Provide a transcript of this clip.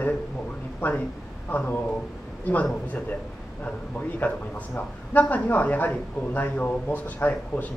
もう立派に今でも見せてもういいかと思いますが、中にはやはりこう内容をもう少し早く更新。